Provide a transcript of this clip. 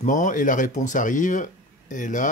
Et la réponse arrive. Et là,